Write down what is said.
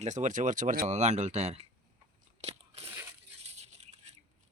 वरच्या वरच्या वरच्या. गांडूळ तयार.